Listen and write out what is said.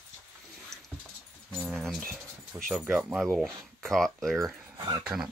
And of course I've got my little cot there. I kind of